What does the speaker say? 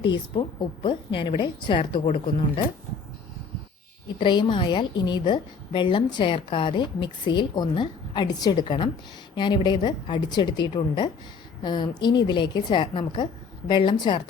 Teaspoon ഉപ്പ് ഞാനിവിടെ ചേർത്ത് കൊടുക്കുന്നുണ്ട്. ഇത്രയും ആയാൽ ഇനി ഇത് വെള്ളം ചേർക്കാതെ മിക്സിയിൽ ഒന്ന് അടിച്ചെടുക്കണം. ഞാനിവിടെ ഇത് അടിച്ചെടുത്തിട്ടുണ്ട്. ഇനി ഇതിലേക്ക് നമുക്ക് വെള്ളം ചേർത്ത്